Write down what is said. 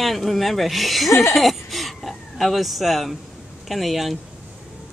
Can't remember. I was kind of young.